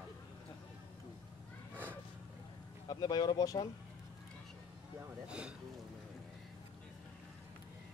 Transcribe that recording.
আপনি ভাই ওরা বসান।